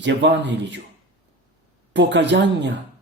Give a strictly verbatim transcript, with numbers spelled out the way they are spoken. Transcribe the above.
Євангелію. Покаяння.